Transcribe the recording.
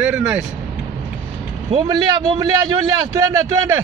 Very nice. Vumilia, vumilia Julius, twende twende.